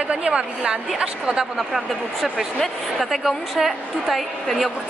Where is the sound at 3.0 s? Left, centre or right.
Centre.